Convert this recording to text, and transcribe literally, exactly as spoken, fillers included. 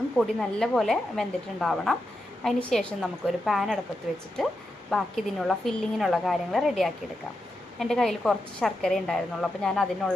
പൊടി നല്ലപോലെ വെന്തിട്ടുണ്ടാവണം. അതിന് ശേഷം നമുക്കൊരു പാൻ അടുപ്പത്ത് വെച്ചിട്ട് ബാക്കി ഇതിനുള്ള ഫില്ലിങ്ങിനുള്ള കാര്യങ്ങൾ റെഡിയാക്കിയെടുക്കാം. എന്റെ കയ്യിൽ കുറച്ച് ശർക്കര ഉണ്ടായിരുന്നുള്ളൂ. അപ്പോൾ ഞാൻ അതിനുള്ള